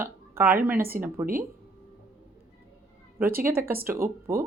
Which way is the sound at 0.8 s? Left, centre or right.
Right.